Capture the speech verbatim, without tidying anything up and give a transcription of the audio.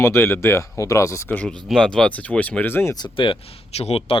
Модель іде, одразу скажу, на двадцять восьмій резині. Це те, чого так.